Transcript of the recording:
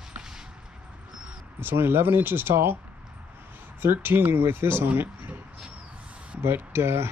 It's only 11 inches tall, 13 with this on it, but